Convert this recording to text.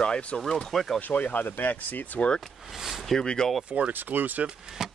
Drive. So real quick, I'll show you how the back seats work. Here we go, a Ford exclusive.